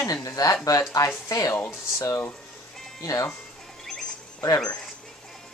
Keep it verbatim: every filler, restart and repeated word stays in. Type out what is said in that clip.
Into that, but I failed, so, you know, whatever.